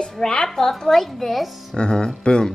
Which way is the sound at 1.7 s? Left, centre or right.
Left.